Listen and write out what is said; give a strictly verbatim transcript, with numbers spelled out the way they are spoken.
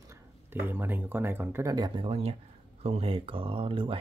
Thì màn hình của con này còn rất là đẹp này các bác nhé, không hề có lưu ảnh.